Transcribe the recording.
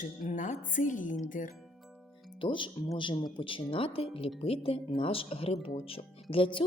На циліндр. Тож можемо починати ліпити наш грибочок. Для цього